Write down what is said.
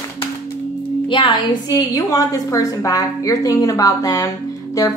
Yeah, you see, you want this person back. You're thinking about them. They're